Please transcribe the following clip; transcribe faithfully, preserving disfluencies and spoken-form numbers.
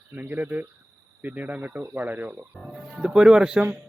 എന്നെങ്കിലിത് പിന്നീട് അങ്ങോട്ട് വളരുള്ളൂ. ഇതിപ്പോൾ ഒരു വർഷം.